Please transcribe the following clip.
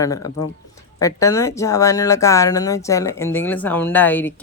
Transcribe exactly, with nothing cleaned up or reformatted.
അപ്പം പെട്ടെന്ന് ചാവാനുള്ള കാരണം എന്ന് വെച്ചാൽ എന്തെങ്കിലും സൗണ്ട് ആയിരിക്കാം.